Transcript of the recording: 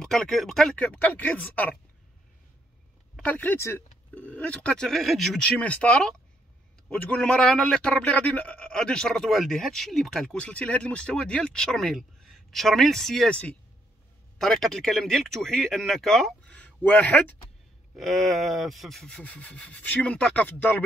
بقى لك غير تزقر، بقى لك غير تبقى غير تجبد شي مسطرة وتقول لهم راه أنا اللي قرب لي غادي نشرط والدي. هادشي اللي بقى لك. وصلتي لهذا المستوى ديال التشرميل، التشرميل السياسي. طريقه الكلام ديالك توحي انك واحد في شي منطقة في الدار.